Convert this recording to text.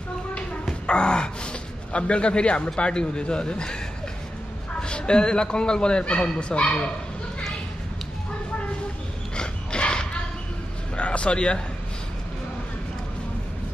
अब बेलुका फेरि हाम्रो पार्टी हुँदैछ अझै। यसलाई कङ्गाल बनाएर पठाउनुपर्छ अब। सरी यार।